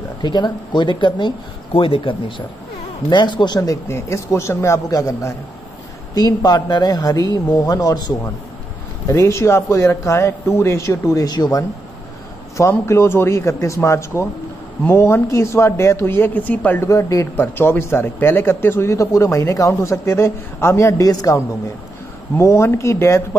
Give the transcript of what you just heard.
ठीक है ना, कोई दिक्कत नहीं, कोई दिक्कत नहीं sir. Next question देखते हैं। इस क्वेश्चन में आपको क्या करना है, तीन पार्टनर हैं हरि, मोहन और सोहन। रेशियो आपको दे रखा है 2:2:1। फर्म क्लोज हो रही है 31 मार्च को। मोहन की इस बार डेथ हुई है किसी पर्टिकुलर डेट पर, 24 तारीख। पहले 31 हुई थी तो पूरे महीने काउंट हो सकते थे, अब यहाँ डेज काउंट होंगे। मोहन की डेथ पर।